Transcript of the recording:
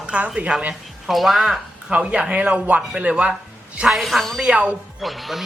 ครั้งสี่ครั้งเนี่ยเพราะว่าเขาอยากให้เราวัดไปเลยว่า ใช้ครั้งเดียวผลก็